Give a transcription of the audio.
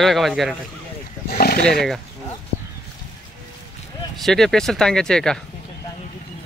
सगळ्या कामाची guarantee clear आहे का? शेटी स्पेशल तांग्याचे आहे का?